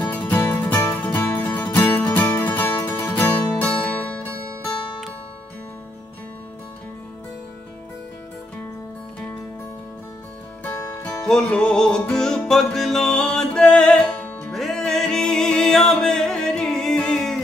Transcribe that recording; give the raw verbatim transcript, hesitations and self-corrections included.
हो लोग पगलां दे मेरी आ मेरी।